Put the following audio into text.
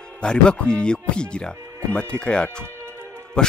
Bari bakwiriye kwigira ku mateka yacu.